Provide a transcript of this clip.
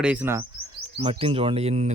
వేసిన మట్టిని చూడండి ఎన్ని.